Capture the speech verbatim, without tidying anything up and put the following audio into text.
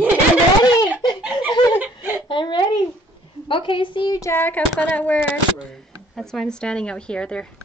I'm ready. I'm ready. Okay, see you, Jack. Have fun at work. That's why I'm standing out here. They're